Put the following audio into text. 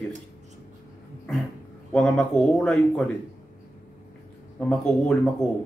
Afiafi. Ua na matou o la i uta le, na matou o i le matou.